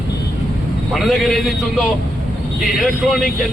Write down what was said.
మన దగ్గర ఏదైతుందో ఈ ఎలక్ట్రానిక్.